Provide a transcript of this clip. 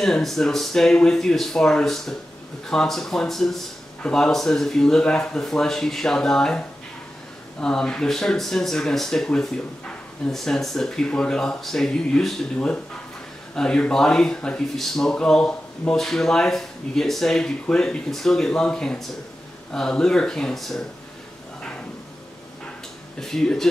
Sins that'll stay with you as far as the consequences. The Bible says if you live after the flesh, you shall die. There's certain sins that are going to stick with you, in the sense that people are going to say you used to do it. Your body, like if you smoke most of your life, you get saved, you quit, you can still get lung cancer, liver cancer. If you